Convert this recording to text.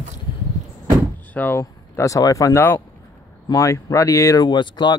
So that's how I found out my radiator was clogged.